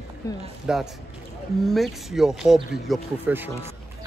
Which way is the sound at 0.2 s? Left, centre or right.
Centre.